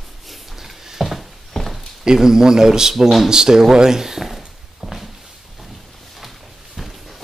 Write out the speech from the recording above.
Even more noticeable on the stairway.